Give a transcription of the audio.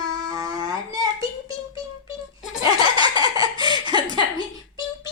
เนี่ยปิ้งปิ้งปิ้งปิ้ง ปิ้งปิ้ง